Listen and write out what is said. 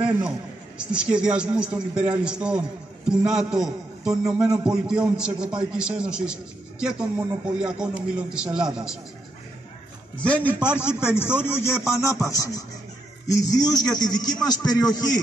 Φρένο στους σχεδιασμούς των ιμπεριαλιστών, του ΝΑΤΟ, των Ηνωμένων Πολιτειών, της Ευρωπαϊκής Ένωσης και των μονοπωλιακών ομίλων της Ελλάδας. Δεν υπάρχει περιθώριο για επανάπαυση, ιδίως για τη δική μας περιοχή.